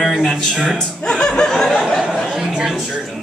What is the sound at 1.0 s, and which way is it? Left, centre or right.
Music, centre.